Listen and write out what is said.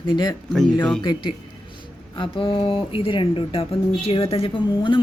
ഇതിന്റെ ലോക്കറ്റ്. അപ്പോൾ ഇത് രണ്ടും കേട്ടോ. അപ്പോൾ 175. അപ്പോൾ മൂന്ന്.